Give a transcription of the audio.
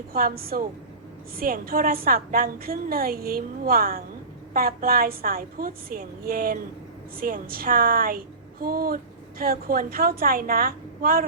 ความสุข เสียงโทรศัพท์ดังขึ้นเนยยิ้มหวัง แต่ปลายสายพูดเสียงเย็น เสียงชาย พูด เธอควรเข้าใจนะ ว่า